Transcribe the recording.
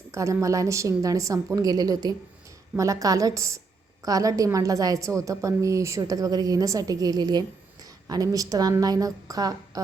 कारण मला ना शेंगदाणे संपून गेलेले होते. मला कालच डीमार्टला जायचं होतं, पण मी स्वेटर वगैरे घेण्यासाठी गेलेली आहे. आणि मिस्टरांना आहे ना.